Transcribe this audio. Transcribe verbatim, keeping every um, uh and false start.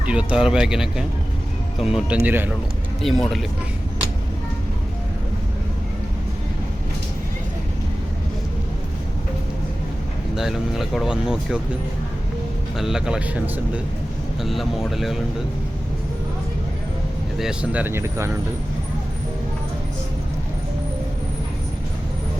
ഇരുപത്താറ് ബാഗിനൊക്കെ തൊണ്ണൂറ്റഞ്ച് റിയാലുള്ളൂ ഈ മോഡൽ. എന്തായാലും നിങ്ങളൊക്കെ അവിടെ വന്ന് നോക്കി നോക്ക്. നല്ല കളക്ഷൻസ് ഉണ്ട്, നല്ല മോഡലുകളുണ്ട്, ഏകദേശം തിരഞ്ഞെടുക്കാനുണ്ട്.